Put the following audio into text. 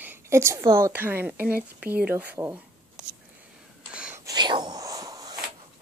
It's fall time and it's beautiful.